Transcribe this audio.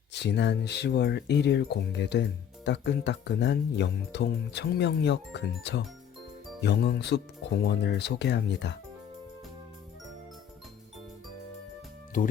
지난 10월 1일 공개된 따끈따끈한 영통 청명역 근처 영흥숲 공원을 소개합니다.